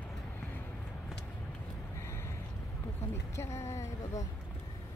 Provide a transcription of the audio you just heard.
Po kami kay baba.